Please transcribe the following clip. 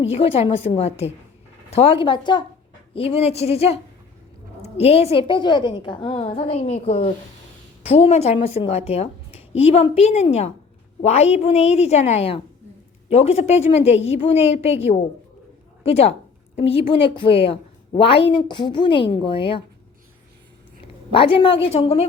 이걸 잘못 쓴 것 같아. 더하기 맞죠? 2분의 7이죠? 얘에서 얘 빼줘야 되니까. 선생님이 그 부호만 잘못 쓴 것 같아요. 2번 B는요. y분의 1이잖아요. 여기서 빼주면 돼. 2분의 1 빼기 5. 그죠? 그럼 2분의 9예요. y는 9분의 1인 거예요. 마지막에 점검해.